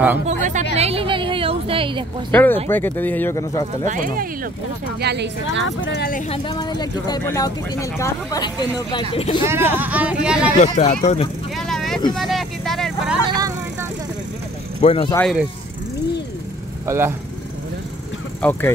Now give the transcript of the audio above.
Pongo esa playlist, le dije yo a usted y después. Pero después que te dije yo que no usabas teléfono. Y lo puse, ya le hice caso. Pero la Alejandra más le quita el volado que tiene el carro para que no vaya. Los peatones. Y a la vez se van a quitar el brazo. Entonces. Buenos Aires. Hola. Ok.